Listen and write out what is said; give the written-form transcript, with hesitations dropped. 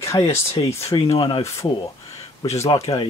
KST 3904, which is like a